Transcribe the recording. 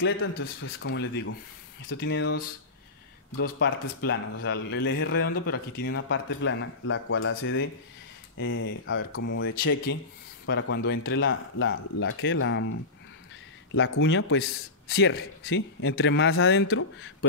Entonces, pues como les digo, esto tiene dos partes planas, o sea, el eje es redondo, pero aquí tiene una parte plana, la cual hace de, a ver, como de cheque para cuando entre la cuña, pues cierre, ¿sí? Entre más adentro, pues